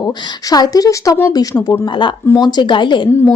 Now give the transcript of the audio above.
37তম বিষ্ণুপুর মেলা। মঞ্চে গাইলেন।